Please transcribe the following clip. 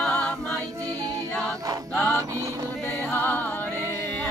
Maitia dabil beharean.